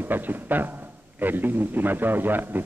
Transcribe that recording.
Città è l'intima gioia di